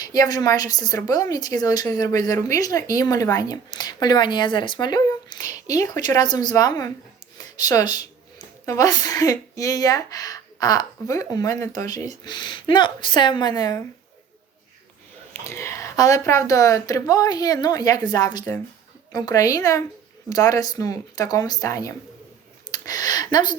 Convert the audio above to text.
Я вже майже все зробила, мені тільки залишилось зробити зарубіжну і малювання. Малювання я зараз малюю і хочу разом з вами. Що ж, у вас є я, а ви у мене теж є. Ну, все в мене. Але, правда, тривоги, ну, як завжди. Україна зараз, ну, в такому стані. Нам.